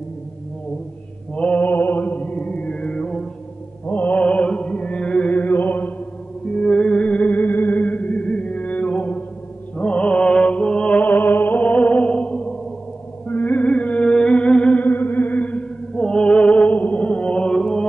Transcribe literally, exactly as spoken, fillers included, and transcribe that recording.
Άγιος, Άγιος, Κύριος Σαββαώθ, πλήρης.